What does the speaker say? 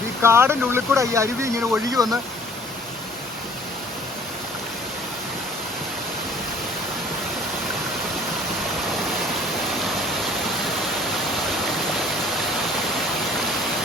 ഈ കാടിന്റെ ഉള്ളിൽ കൂടെ ഈ അരുവി ഇങ്ങനെ ഒഴുകി വന്ന്.